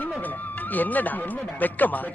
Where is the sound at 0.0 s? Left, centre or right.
Left.